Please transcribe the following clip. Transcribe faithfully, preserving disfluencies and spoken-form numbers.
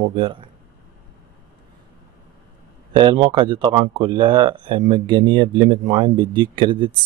وبيرة. المواقع دي طبعا كلها مجانية ب limit معين، بيديك credits.